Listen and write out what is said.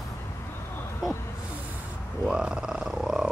Wow.